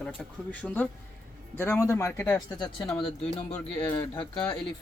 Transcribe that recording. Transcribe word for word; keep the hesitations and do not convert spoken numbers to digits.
কালারটা খুবই সুন্দর। যারা আমাদের মার্কেটে আসতে চাচ্ছেন, আমাদের দুই নম্বর ঢাকা এলিফ।